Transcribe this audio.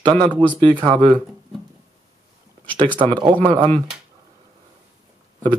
Standard-USB-Kabel. Steck's damit auch mal an.